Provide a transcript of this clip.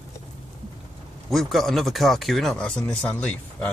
We've got another car queuing up. That's a Nissan Leaf.